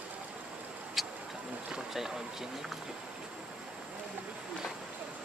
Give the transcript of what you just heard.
Terus cai oncin.